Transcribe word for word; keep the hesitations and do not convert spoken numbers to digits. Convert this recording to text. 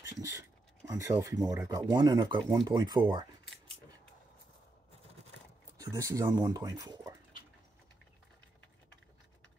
Options on selfie mode. I've got one and I've got one point four. So this is on one point four.